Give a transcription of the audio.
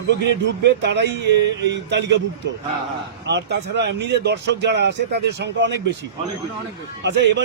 গর্ভগৃহে ঢুকবে তারাই এই তালিকাভুক্ত। আর তাছাড়া এমনিতে দর্শক যারা আসে তাদের সংখ্যা অনেক বেশি। আচ্ছা, এবার।